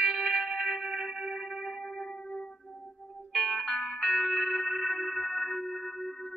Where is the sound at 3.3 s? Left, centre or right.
Centre.